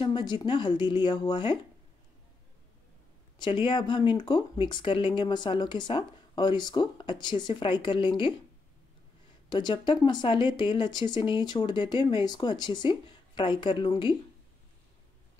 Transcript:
चम्मच जितना हल्दी लिया हुआ है। चलिए अब हम इनको मिक्स कर लेंगे मसालों के साथ और इसको अच्छे से फ्राई कर लेंगे। तो जब तक मसाले तेल अच्छे से नहीं छोड़ देते मैं इसको अच्छे से फ्राई कर लूँगी।